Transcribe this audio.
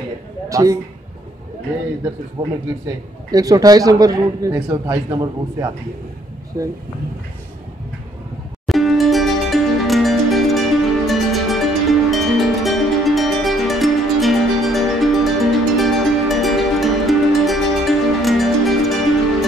ठीक। ये इधर से सुपर मार्केट से 128 नंबर रूट के 128 नंबर रूट से आती है। सही।